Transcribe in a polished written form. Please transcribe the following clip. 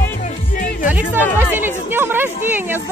Александр Васильевич, с днем рождения!